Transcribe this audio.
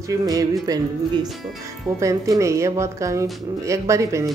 मैं भी पहन लूँगी इसको। वो पहनती नहीं है, बहुत कम, एक बार ही पहनी।